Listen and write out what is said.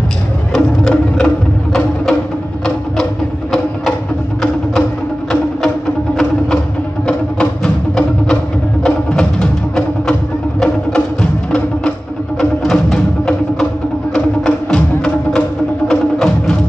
(no speech)